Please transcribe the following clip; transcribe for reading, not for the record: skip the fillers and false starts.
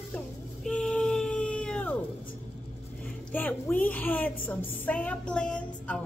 Thrilled that we had some samplings, a